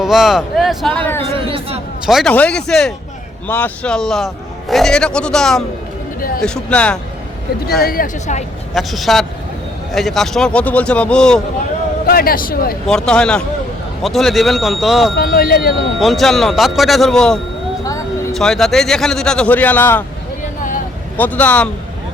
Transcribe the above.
বাবা? ছয়টা হয়ে গেছে, মাশাআল্লাহ। এই যে এটা কত দাম? এই শুকনা? 160। 160। এই যে কাস্টমার কত বলছে বাবু? পড়তা হয় না। কত হলে দেবেন কন্ত? 55। দাঁত কয়টা ধরবো? ছয় দাঁত। এই যে এখানে দুইটা তো হরিয়ানা, কত দাম?